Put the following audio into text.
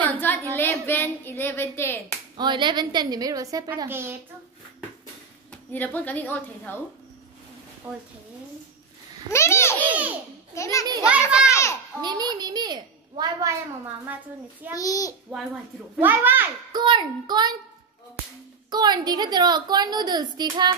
Chuan 11 11 10. Oh, 11 10 ni mai ro se pe da. Ke chu. Ni la pon kan in all thei tho. All thei. Mimi. Mimi. Y Y. Mimi Mimi. Y Y mo mama chu ni chiang. Y Y ti ro. Y Y. Corn corn corn ti kha tiro, corn noodles ti kha.